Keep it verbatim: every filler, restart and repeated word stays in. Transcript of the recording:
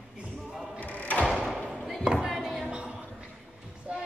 Netjes zijn.